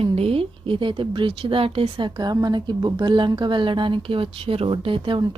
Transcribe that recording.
అండి. ఇదైతే బ్రిడ్జ్ దాటేశాక మనకి బొబ్బర్లంక వెళ్ళడానికి వచ్చే రోడ్డు అయితే ఉంటుంది.